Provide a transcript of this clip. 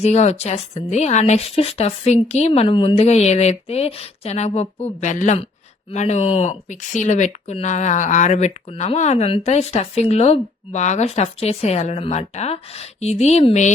ఈజీగా వచ్చేస్తుంది. ఆ నెక్స్ట్ స్టఫింగ్కి మనం ముందుగా ఏదైతే శనగపప్పు బెల్లం మనం మిక్సీలో పెట్టుకున్న ఆరబెట్టుకున్నామో అదంతా స్టఫింగ్లో బాగా స్టఫ్ చేసేయాలన్నమాట. ఇది.